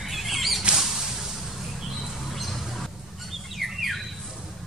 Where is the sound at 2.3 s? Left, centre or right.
Centre.